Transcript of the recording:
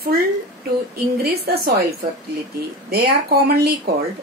To increase the soil fertility. They are commonly called